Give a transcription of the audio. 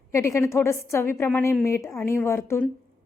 या ठिकाणी थोडंसं चवीप्रमाणे मीठ आणि वरतून.